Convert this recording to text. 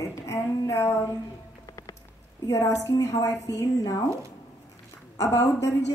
And you're asking me how I feel now about the rejection.